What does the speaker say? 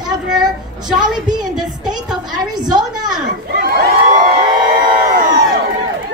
Ever Jollibee in the state of Arizona.